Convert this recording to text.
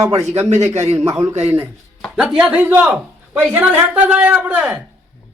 પડશે ગમે તે કરીને, માહોલ કરીને. ના, ત્યાં થઈ જાઓ, પૈસા ના હેડતા જાય આપણે.